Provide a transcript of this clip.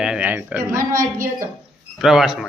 મનવા જ ગયો તો. પ્રવાસમાં.